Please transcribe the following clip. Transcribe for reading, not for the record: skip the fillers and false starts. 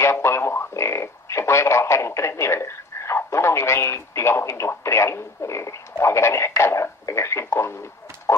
Se puede trabajar en tres niveles. Uno, a nivel, digamos, industrial, a gran escala, es decir, con